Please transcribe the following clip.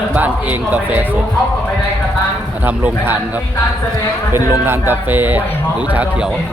บ้านเองกาแฟสด มาทำโรงทานครับ เป็นโรงทานกาแฟหรือชาเขียว